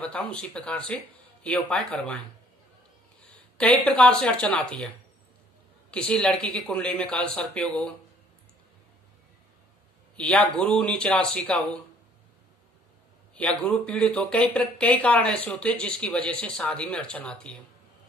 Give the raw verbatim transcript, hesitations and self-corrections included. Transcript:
बताऊं उसी प्रकार से ये उपाय करवाएं। कई प्रकार से अड़चन आती है। किसी लड़की की कुंडली में काल सर्पयोग हो या गुरु नीच राशि का हो या गुरु पीड़ित हो, कई कई कारण ऐसे होते हैं जिसकी वजह से शादी में अड़चन आती है।